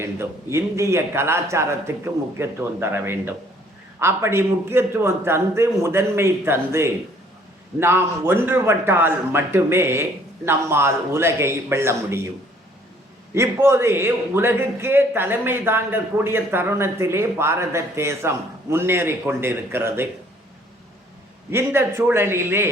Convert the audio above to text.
வேண்டும். இந்திய கலாச்சாரத்துக்கு முக்கியத்துவம் தர வேண்டும். அப்படி முக்கியத்துவம் தந்து முதன்மை தந்து நாம் ஒன்றுபட்டால் மட்டுமே நம்மால் உலகை வெல்ல முடியும். இப்போது உலகுக்கே தலைமை தாங்கக்கூடிய தருணத்திலே பாரத தேசம் முன்னேறி கொண்டிருக்கிறது. இந்த சூழலிலே.